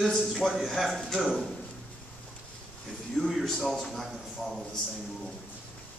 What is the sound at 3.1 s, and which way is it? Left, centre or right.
Speech, centre.